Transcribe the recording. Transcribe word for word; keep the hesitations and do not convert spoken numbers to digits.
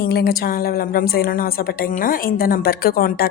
நீங்களும் எங்கள் சேனலில் விளம்பரம் செய்யணும்னு ஆசைப்பட்டீங்கன்னா இந்த நம்பருக்கு காண்டாக்ட்.